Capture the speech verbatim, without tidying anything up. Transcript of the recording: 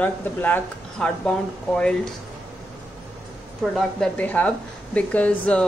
The black hardbound coiled product that they have, because uh,